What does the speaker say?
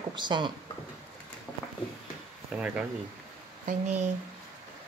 Cục sạc. Trong này có gì? Tai nghe.